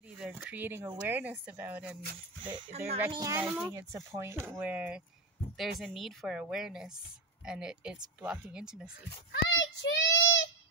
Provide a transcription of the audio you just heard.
They're creating awareness about, and they're recognizing it's a point where there's a need for awareness, and it's blocking intimacy. Hi, tree!